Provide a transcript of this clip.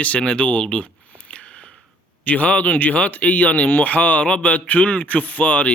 Senede oldu. Cihadun cihat ey yani muharabetül küffari.